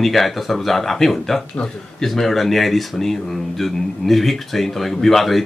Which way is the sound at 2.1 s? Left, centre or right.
Centre.